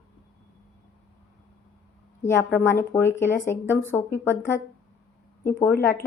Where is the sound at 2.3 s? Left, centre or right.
Centre.